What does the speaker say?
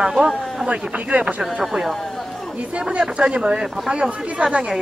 한번 이렇게 비교해 보셔도 좋고요. 이 세 분의 부처님을 법화경 수기사상에